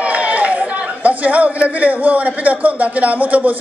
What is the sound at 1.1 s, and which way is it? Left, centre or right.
A man's voice, right.